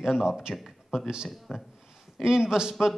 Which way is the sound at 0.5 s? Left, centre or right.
Centre.